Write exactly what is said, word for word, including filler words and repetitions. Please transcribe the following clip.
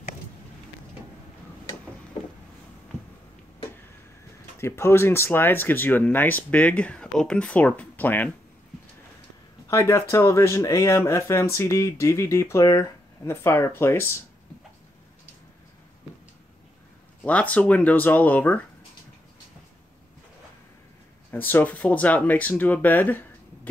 The opposing slides gives you a nice big open floor plan. High def television, A M, F M, C D, D V D player, and the fireplace. Lots of windows all over. And sofa folds out and makes into a bed.